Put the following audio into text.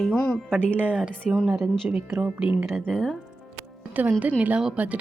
படியில் அரிசியும் நிறைஞ்சு வைக்கிறோம் அப்படிங்கிறது. அடுத்து வந்து நிலாவை பார்த்துட்டு.